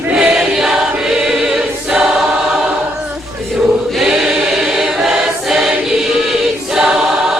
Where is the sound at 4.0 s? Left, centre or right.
Centre.